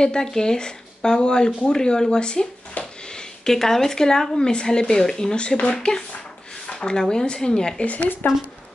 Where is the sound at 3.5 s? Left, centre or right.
Centre.